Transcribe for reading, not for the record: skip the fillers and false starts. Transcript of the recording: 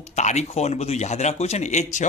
તારીખો અને બધું યાદ રાખવું છે ને, એ જ છે.